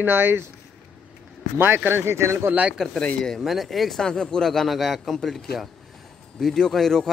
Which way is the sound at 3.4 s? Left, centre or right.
Centre.